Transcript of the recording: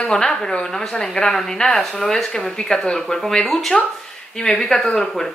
Tengo nada, pero no me salen granos ni nada, solo es que me pica todo el cuerpo. Me ducho y me pica todo el cuerpo.